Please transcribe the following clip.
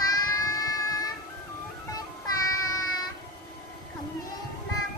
มันเป็นป่า ของเย็นมาก